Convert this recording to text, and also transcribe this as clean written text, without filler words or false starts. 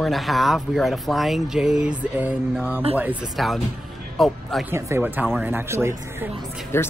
And a half. We are at a Flying J's in, what is this town? Oh, I can't say what town we're in actually. There's